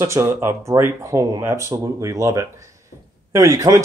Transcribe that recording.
Such a bright home, absolutely love it. Then when you come